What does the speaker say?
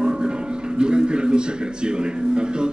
Durante la consacrazione, al totem.